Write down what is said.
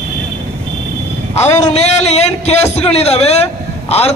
ಅವ್ರ ಮೇಲೆ ಏನ್ ಕೇಸ್ಗಳಿದಾವೆ.